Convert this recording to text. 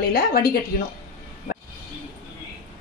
வடிகட்டிக்கணும்.